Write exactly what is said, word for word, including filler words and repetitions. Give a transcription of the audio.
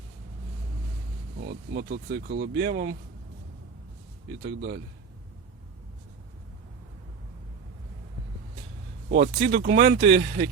От, мотоцикл об'ємом і так далі. От, ці документи,